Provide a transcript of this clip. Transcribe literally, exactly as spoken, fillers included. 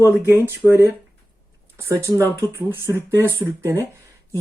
Genç böyle saçından tutulmuş, sürüklene sürüklene.